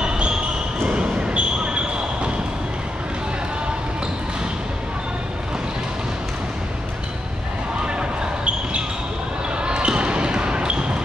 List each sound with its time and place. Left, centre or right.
0.0 s basketball bounce: right
7.8 s basketball bounce: right
9.6 s basketball bounce: right